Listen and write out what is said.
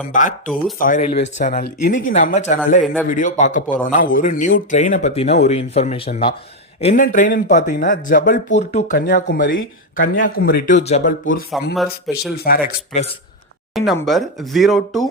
Back to Sai Railways channel. இன்னைக்கு நம்ம சேனல்ல என்ன வீடியோ பார்க்க போறோம்னா ஒரு நியூ ட்ரெயினை பத்தின ஒரு இன்ஃபர்மேஷன் தான். என்ன ட்ரெயின்னு பார்த்தீங்கன்னா Jabalpur to Kanyakumari, Kanyakumari to Jabalpur summer special fare express number 02.